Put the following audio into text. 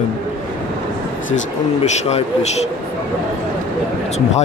Es ist unbeschreiblich. Zum